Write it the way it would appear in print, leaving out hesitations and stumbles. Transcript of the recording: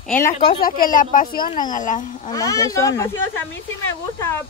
En las cosas que le apasionan a las personas. No, pues sí, o sea, a mí sí me gusta.